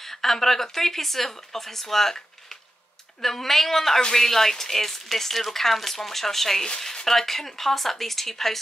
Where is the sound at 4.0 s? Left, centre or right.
Left.